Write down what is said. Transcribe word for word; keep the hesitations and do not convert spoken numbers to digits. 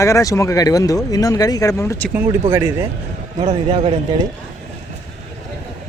ಸಾಗರ ಶಿವಮೊಗ್ಗ ಗಾಡಿ ಒಂದು, ಇನ್ನೊಂದು ಗಾಡಿ ಈ ಕಡೆ ಬಂದ್ಬಿಟ್ಟು ಚಿಕ್ಕಮಗಳೂರು ಡಿಪೋ ಗಾಡಿ ಇದೆ. ನೋಡೋಣ ಇದು ಯಾವ ಗಾಡಿ ಅಂತೇಳಿ.